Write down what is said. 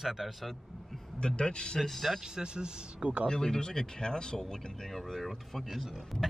Out there, so the Dutch sis. The Dutch sisses. Go Yeah, like there's like a castle looking thing over there. What the fuck is that?